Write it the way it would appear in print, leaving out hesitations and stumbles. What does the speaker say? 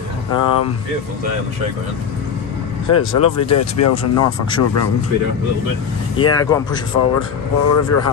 Beautiful day on the showground. It is a lovely day to be out on Norfolk Showground. Speed it up a little bit. Yeah, go on, push it forward. Whatever you're happy.